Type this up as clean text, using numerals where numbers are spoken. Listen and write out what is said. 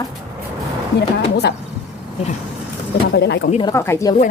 นี่นะคะหมูสับ นี่ค่ะ จะทำไปหลายๆกล่องนิดนึงแล้วก็ไข่เจียวด้วย